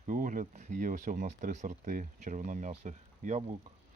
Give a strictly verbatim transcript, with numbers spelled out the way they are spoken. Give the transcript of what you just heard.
Огляд. Є ось у нас три сорти червоном'ясих яблук.